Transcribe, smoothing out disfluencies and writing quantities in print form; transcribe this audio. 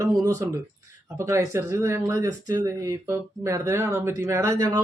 3 ദിവസമുണ്ട്. അപ്പൊ Christ church ഞങ്ങൾ ജസ്റ്റ് ഇപ്പൊ മാഡത്തിനെ കാണാൻ പറ്റി. മാഡം ഞങ്ങൾ.